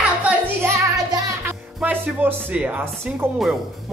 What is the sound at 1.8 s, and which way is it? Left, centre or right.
Music, right.